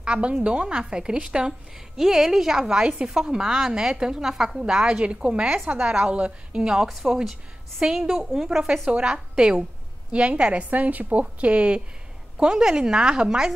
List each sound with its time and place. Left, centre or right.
0.0 s a woman's voice: right
6.7 s a woman's voice: centre
7.8 s a woman's voice: centre
12.4 s a woman's voice: centre